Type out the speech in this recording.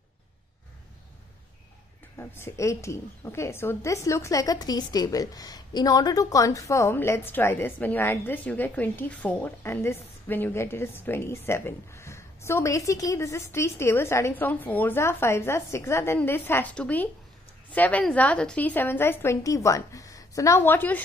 18. Okay, so this looks like a 3 table. In order to confirm, let's try this. When you add this, you get 24, and this, when you get it, is 27. So basically this is 3 table starting from 4s are, 5s are, 6s are, then this has to be 7s are, so 3 7s are is 21. So now what you